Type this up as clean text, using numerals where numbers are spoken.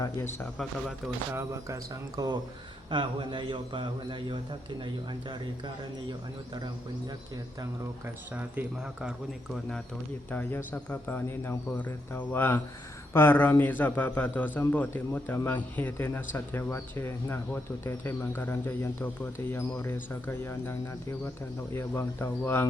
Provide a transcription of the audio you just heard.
esa bhagavato sāvakasaṅgho, āhuneyyo pāhuneyyo dakkhiṇeyyo añjalikaraṇīyo anuttaraṃ puññakkhettaṃ lokassāti. Mahākāruṇiko nātho hitāya sabbapāṇinaṃ pūretvā pāramī sabbā patto sambodhimuttamaṃ, etena saccavajjena hotu te jayamaṅgalaṃ. Jayanto bodhiyā mūle sakyānaṃ nandivaḍḍhano, evaṃ tvaṃ